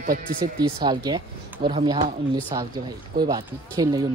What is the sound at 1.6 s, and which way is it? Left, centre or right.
Speech, right.